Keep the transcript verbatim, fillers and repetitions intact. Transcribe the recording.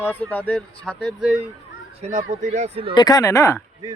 আছে তাদের সাথের যেই সেনাপতিরা ছিল এখানে না? জি।